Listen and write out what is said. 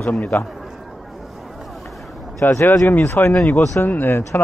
장소입니다. 자, 제가 지금 서 있는 이곳은 천안.